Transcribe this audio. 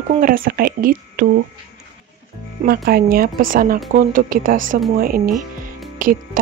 Aku ngerasa kayak gitu. Makanya pesan aku untuk kita semua ini, kita